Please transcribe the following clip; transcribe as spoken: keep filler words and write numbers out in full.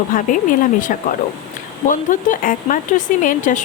ভাবে মেলামেশা করো। বন্ধুত্ব একমাত্র সিমেন্ট যা।